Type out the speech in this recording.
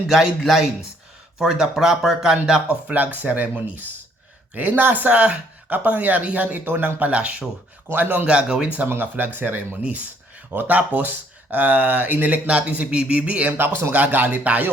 Guidelines for the proper conduct of flag ceremonies. Okay, nasa kapangyarihan ito ng palasyo kung ano ang gagawin sa mga flag ceremonies. O tapos, inelect natin si PBBM, tapos magagalit tayo.